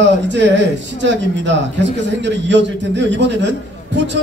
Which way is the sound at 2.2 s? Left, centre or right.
Right.